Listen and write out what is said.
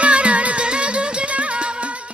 (no speech)